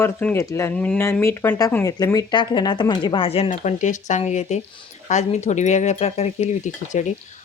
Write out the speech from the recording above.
परतून घेतलं आणि मीठ पण टाकून घेतलं. मीठ टाकलं ना तर म्हणजे भाज्यांना पण टेस्ट चांगली येते. आज मी थोडी वेगळ्या प्रकारे केली होती खिचडी.